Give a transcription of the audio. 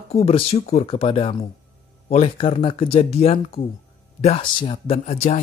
Aku bersyukur kepadamu oleh karena kejadianku dahsyat dan ajaib.